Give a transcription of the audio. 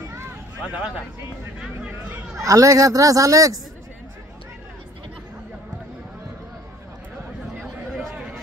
Avanza, avanza. Alex, atrás, Alex.